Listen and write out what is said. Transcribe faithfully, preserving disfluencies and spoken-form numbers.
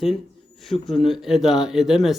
Şükrünü eda edemez.